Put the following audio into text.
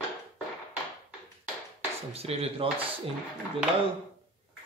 Some threaded rods in below.